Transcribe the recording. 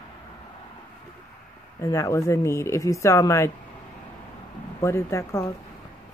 And that was a need. If you saw my, what is that called?